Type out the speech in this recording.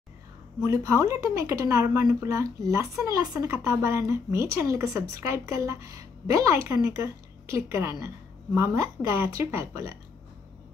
මුළු පවුලටම එකට නරඹන්න පුළුවන් ලස්සන ලස්සන කතා බලන්න මේ channel එක subscribe කරලා bell icon එක ක්ලික් කරන්න. මම ගායත්‍රි පැල්පොළ.